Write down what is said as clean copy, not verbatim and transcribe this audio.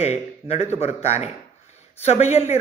ನಡೆದು ಬರುತ್ತಾನೆ. ಸಭೆಯಲ್ಲಿ.